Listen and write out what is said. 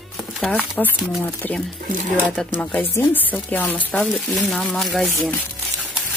Так, посмотрим. Люблю этот магазин. Ссылки я вам оставлю и на магазин.